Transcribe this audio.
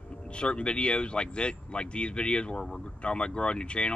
Certain videos like this, like these videos where we're talking about growing your channel.